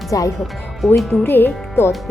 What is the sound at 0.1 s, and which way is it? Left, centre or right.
Speech, left.